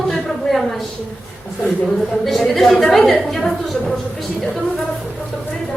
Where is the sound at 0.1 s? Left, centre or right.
Centre.